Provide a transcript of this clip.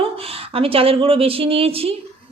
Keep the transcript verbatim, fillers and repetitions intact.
আমি চালের গুঁড়ো বেশি নিয়েছি।